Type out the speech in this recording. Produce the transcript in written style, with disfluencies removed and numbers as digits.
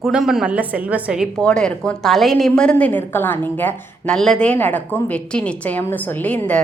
குடும்பம் நல்ல செல்வ செழிப்போடு இருக்கும். தலை நிமிர்ந்து நிற்கலாம் நீங்கள். நல்லதே நடக்கும், வெற்றி நிச்சயம்னு சொல்லி இந்த.